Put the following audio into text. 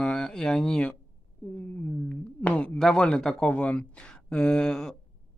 И они, ну, довольно такого.